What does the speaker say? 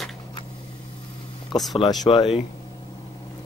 القصف العشوائي.